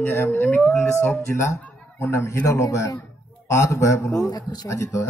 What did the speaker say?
Amicably solve jila, ngunam hilo lobe path be bulu ajito.